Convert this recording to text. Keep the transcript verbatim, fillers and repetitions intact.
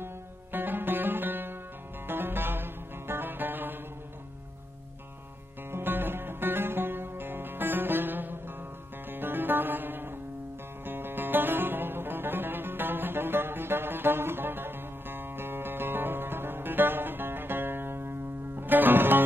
(no speech)